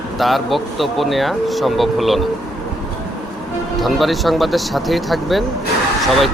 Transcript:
তার বক্তব্য নেওয়া সম্ভব হলো না। ধনবাড়ী সংবাদের সাথেই থাকবেন সবাই।